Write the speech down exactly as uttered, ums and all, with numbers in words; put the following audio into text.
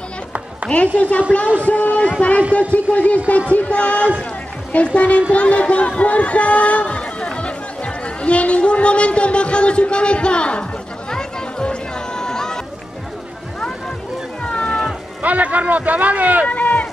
Esos aplausos para estos chicos y estas chicas que están entrando con fuerza y en ningún momento han bajado su cabeza. ¡Vale, Carlota, vale!